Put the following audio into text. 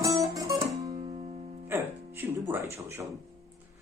Evet, şimdi burayı çalışalım.